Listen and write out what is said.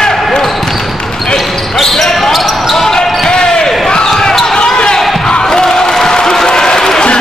Hey, right there. Hey!